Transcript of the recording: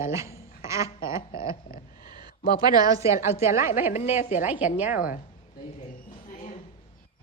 บอกป้าหน่อยเอาเสื้อลายมาให้มันแน่เสื้อลายแขนยาวอ่ะ ไหนอ่ะ